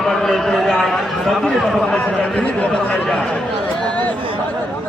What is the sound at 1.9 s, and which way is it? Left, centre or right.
Speech, centre.